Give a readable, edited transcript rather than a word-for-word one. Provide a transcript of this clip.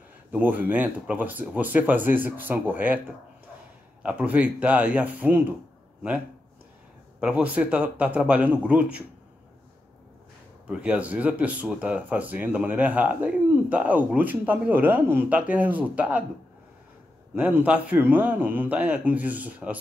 Do movimento, para você fazer a execução correta, aproveitar e ir a fundo, né? Para você tá trabalhando o glúteo. Porque às vezes a pessoa tá fazendo da maneira errada e o glúteo não tá melhorando, não tá tendo resultado, né? Não tá afirmando, não tá, como diz as